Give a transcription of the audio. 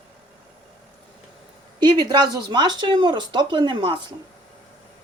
І відразу змащуємо розтопленим маслом.